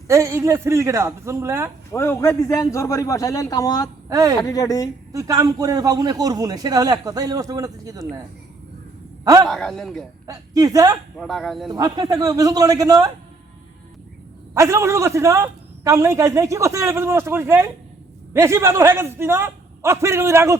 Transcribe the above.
এই এগুলা সিরিল কেটা পেছনগুলা? ওই ওকে দিছেন, জোর করে বসাইলেন কামত। এই। টাডি টাডি। তুই কাম করে পাবো না করবো না, সেটা হলো এক কথা। এলে নষ্ট করে কি জন্য? হ্যাঁ। টাকা আনলেন কে? কি হয়েছে? টাকা আনলেন। ভাত খাইতে থাকবে, বেতন তোলা কেন? আজকে শুরু করছিস না? কাম নাই কাজ নাই, কি করছিস? বেতন নষ্ট করিস নাই? বেশি বেতন হয়ে গেছিস তুই না? অফির রাগ।